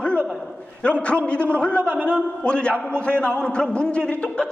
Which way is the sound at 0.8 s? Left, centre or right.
Left.